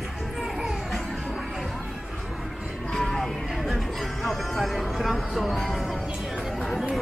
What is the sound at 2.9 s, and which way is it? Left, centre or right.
Music, centre.